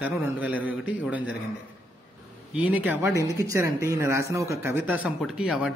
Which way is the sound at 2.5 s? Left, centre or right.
Centre.